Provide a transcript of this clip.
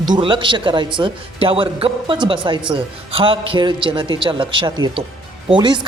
दुर्लक्ष करायचं, त्यावर गप्पच बसायचं, हा खेळ जनतेच्या लक्षात येतो. पोलीस.